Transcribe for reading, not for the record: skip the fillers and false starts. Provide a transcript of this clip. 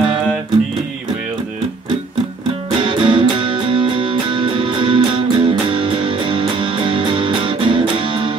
He wielded.